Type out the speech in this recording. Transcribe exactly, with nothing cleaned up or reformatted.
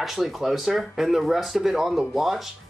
Actually closer, and the rest of it on the watch.